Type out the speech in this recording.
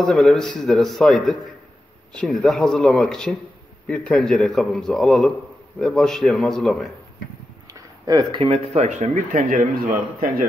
Malzemeleri sizlere saydık. Şimdi de hazırlamak için bir tencere kabımızı alalım ve başlayalım hazırlamaya. Evet kıymetli takipçilerim, bir tenceremiz vardı.